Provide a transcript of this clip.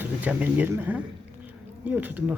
Oturdun sen benim yerime ha? Niye oturdun bak?